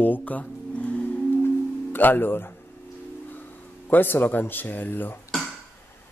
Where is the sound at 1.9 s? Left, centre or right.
Left.